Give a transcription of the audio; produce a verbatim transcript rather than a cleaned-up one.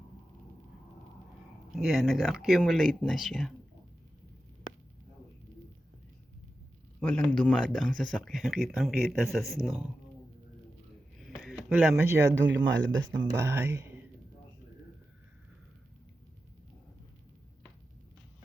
Yan, nag-accumulate na siya. Walang dumadaang sasakyan, kitang-kita sa snow. Wala masyadong lumalabas ng bahay.